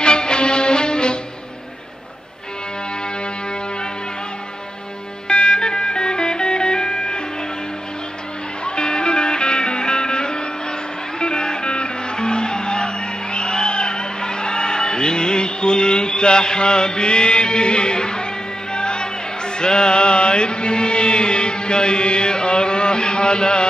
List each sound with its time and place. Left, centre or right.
0.0 s music: left
5.3 s music: left
8.6 s music: left